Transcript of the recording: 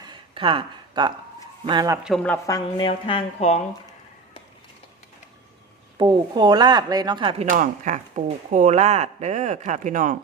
ค่ะ ก็ มารับชมรับฟังแนวทางของ ปู่โคราชเลยเนาะค่ะพี่น้องค่ะ ปู่โคราชเด้อค่ะพี่น้อง